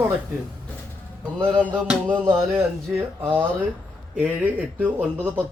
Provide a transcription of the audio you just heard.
Product 1 2 3 4 5 6 7 8 9 10.